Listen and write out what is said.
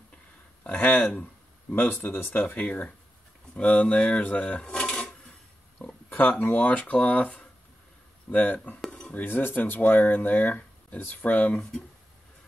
I had most of the stuff here. Well, and there's a cotton washcloth. That resistance wire in there is from